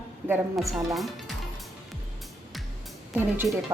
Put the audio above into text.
गरम मसाला, धने जिरे.